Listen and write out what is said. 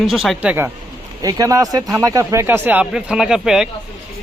360 টাকা। এখানে আছে থানাকা প্যাক আছে, আপডেট thanaka pack.